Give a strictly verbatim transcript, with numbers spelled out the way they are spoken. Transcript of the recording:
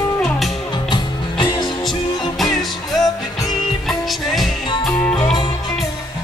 Listen to the whistle of the evening train.